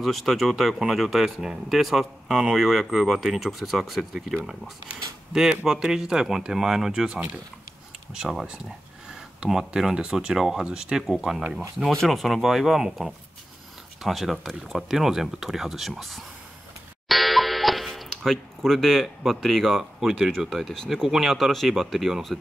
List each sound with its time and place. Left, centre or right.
0.0 s speech: centre
5.3 s speech: centre
9.4 s speech: centre
17.1 s a sound: centre
19.8 s speech: centre